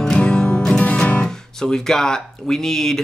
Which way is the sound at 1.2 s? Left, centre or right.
Centre.